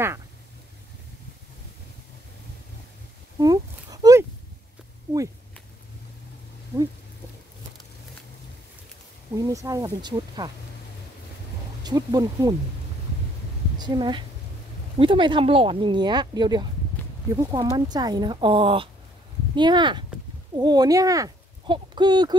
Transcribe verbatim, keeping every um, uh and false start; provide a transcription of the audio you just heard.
หืออุ้ย อุ้ย อุ้ย อุ้ยไม่ใช่ค่ะเป็นชุดค่ะ ชุดบนหุ่น ใช่ไหม อุ้ยทำไมทำหลอนอย่างเงี้ยเดี๋ยวเดี๋ยว เดี๋ยวเพื่อความมั่นใจนะอ๋อ เนี่ยค่ะโอ้โหเนี่ยค่ะคือคือ